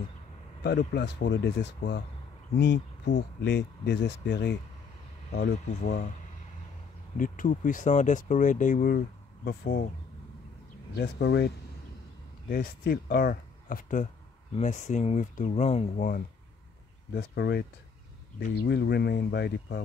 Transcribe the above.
Pas de place pour le désespoir, ni pour les désespérés par le pouvoir du Tout-Puissant. Desperate they were before. Desperate they still are after messing with the wrong one. Desperate they will remain by the power.